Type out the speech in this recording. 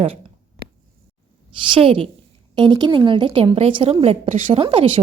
ശരി, എനിക്ക് നിങ്ങളുടെ ടെമ്പറേച്ചറും ബ്ലഡ് പ്രഷറും പരിശോധിക്കാം.